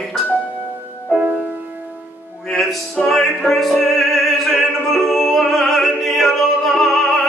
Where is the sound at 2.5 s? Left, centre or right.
Centre.